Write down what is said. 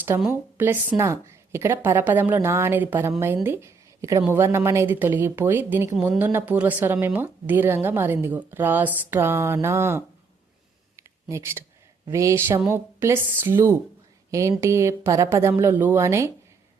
రాష్ట్రము ప్లస్ నా. ఇక్కడ పరపదంలో నా అనేది పరమైంది. ఇక్కడ మువర్ణం అనేది తొలగిపోయి దీనికి ముందున్న పూర్వస్వరం ఏమో దీర్ఘంగా మారింది. రాష్ట్రాన. నెక్స్ట్ వేషము ప్లస్ లు. ఏంటి? పరపదంలో లు అనే